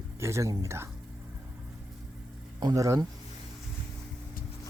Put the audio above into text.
예정입니다. 오늘은.